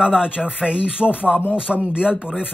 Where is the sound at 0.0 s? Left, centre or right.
Right.